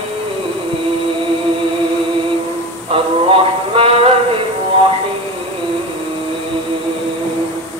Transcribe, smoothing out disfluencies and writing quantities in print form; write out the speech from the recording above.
الرحمن الرحيم.